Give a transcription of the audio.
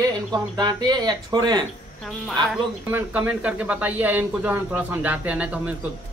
इनको हम डांटे या छोड़े? हम आप लोग कमेंट करके बताइए, इनको जो हम थोड़ा समझाते हैं, नहीं तो हम इनको।